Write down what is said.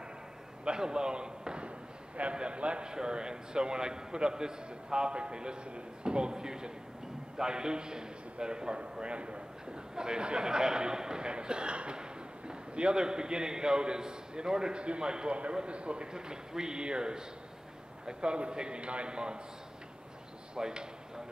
let alone have them lecture. And so when I put up this as a topic, they listed it as cold fusion dilution is the better part of grandeur, because they assumed it had to be chemistry. The other beginning note is, in order to do my book, I wrote this book, it took me 3 years. I thought it would take me 9 months. It's a slight